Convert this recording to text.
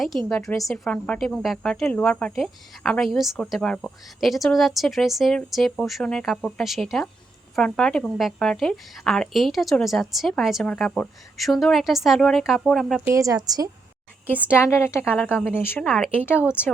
কিংবা ড্রেসের ফ্রন্ট পার্টে এবং ব্যাক পার্টে লোয়ার পার্টে আমরা ইউজ করতে পারবো। তো এটা চলে যাচ্ছে ড্রেসের যে পোর্শনের কাপড়টা সেটা ফ্রন্ট পার্ট এবং ব্যাক পার্টের। আর এইটা চলে যাচ্ছে পায়জামার কাপড়। সুন্দর একটা সালোয়ারের কাপড় আমরা পেয়ে যাচ্ছি, কি স্ট্যান্ডার্ড একটা কালার কম্বিনেশন। আর এইটা হচ্ছে।